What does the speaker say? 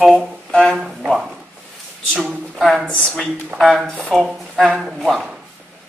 4 and 1, 2 and 3 and 4 and 1.